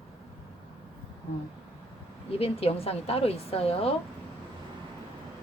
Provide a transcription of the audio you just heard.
이벤트 영상이 따로 있어요.